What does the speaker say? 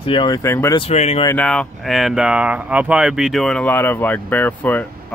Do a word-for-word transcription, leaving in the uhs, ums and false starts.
It's the only thing, but it's raining right now, and uh, I'll probably be doing a lot of like barefoot.